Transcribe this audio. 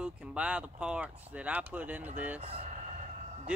Can buy the parts that I put into this. Do